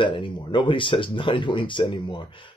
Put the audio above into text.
That anymore. Nobody says 9 winks anymore.